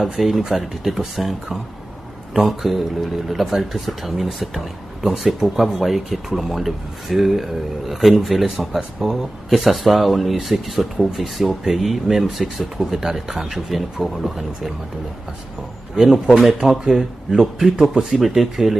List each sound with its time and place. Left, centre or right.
0.2 s speech: centre
16.0 s speech: centre
16.6 s speech: centre